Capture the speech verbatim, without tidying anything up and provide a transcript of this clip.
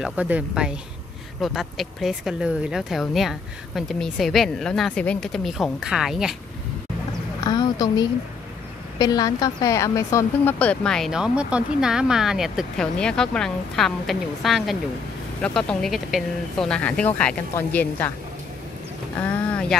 เราก็เดินไป โลตัสเอ็กเพรสกันเลย แล้วแถวเนี้ยมันจะมีเซเว่นแล้วหน้าเซเว่นก็จะมีของขายไง อ้าว ตรงนี้ เป็นร้านกาแฟอเมซอนเพิ่งมาเปิดใหม่เนาะ เมื่อตอนที่น้ามาเนี่ย ตึกแถวเนี้ยเขากำลังทำกันอยู่สร้างกันอยู่ แล้วก็ตรงนี้ก็จะเป็นโซนอาหารที่เขาขายกันตอนเย็นจ้ะ อ่าอยาก